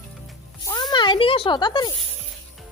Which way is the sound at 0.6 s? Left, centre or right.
Centre.